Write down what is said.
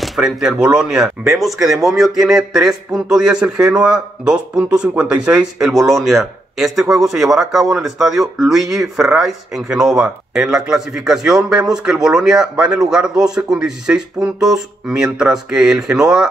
frente al Bolonia. Vemos que de momio tiene 3.10 el Genoa, 2.56 el Bolonia. Este juego se llevará a cabo en el estadio Luigi Ferraris en Genova. En la clasificación vemos que el Bolonia va en el lugar 12 con 16 puntos, mientras que el Genoa